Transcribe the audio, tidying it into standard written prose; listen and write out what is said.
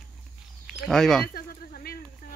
Ahí va. Estas otras también.